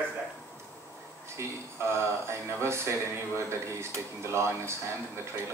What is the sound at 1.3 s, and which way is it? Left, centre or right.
Speech, right.